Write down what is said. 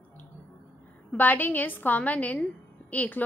Budding is common in A.